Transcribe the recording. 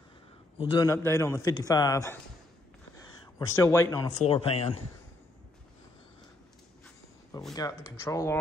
We'll do an update on the 55. We're still waiting on a floor pan, but we got the control